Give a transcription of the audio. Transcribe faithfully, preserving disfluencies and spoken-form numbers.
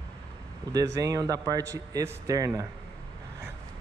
O desenho da parte externa.